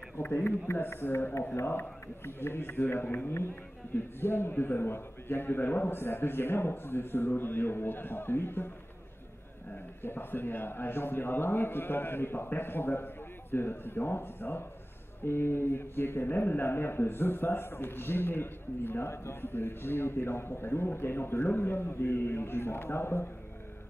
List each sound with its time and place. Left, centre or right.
0.2 s a man's voice: left
10.0 s a man's voice: left